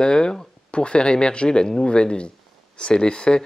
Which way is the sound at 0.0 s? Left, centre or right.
Left.